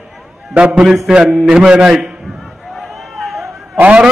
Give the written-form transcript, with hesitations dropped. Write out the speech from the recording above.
డబ్బులు ఇస్తే అన్ని పోయినాయి. ఆ.